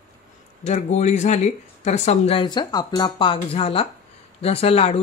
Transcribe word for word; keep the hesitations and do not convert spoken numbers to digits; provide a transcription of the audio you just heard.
जर गोळी झाली तर समजायचं आपला पाक झाला. जसं लाडू.